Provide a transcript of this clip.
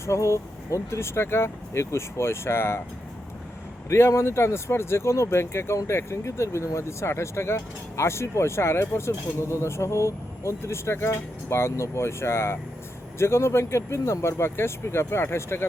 সহ 29 টাকা 21 পয়সা। রিয়া মানি ট্রান্সফার যে কোনো ব্যাংক অ্যাকাউন্টে 1 রিঙ্গিতের বিনিময় দিচ্ছে 28 টাকা 80 পয়সা, 2.5% প্রণোদনা সহ 29 টাকা 52 পয়সা। যে কোনো ব্যাংকের পিন নাম্বার বা ক্যাশ পিক আপে 28 টাকা।